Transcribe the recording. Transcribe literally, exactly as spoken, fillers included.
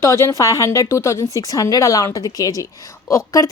Thousand five hundred two thousand six hundred అలా ఉంటుంది KG. ఒక్కటి.